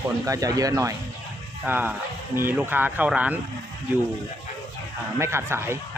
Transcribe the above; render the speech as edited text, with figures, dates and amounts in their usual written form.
คนก็จะเยอะหน่อย ก็มีลูกค้าเข้าร้านอยู่ ไม่ขาดสาย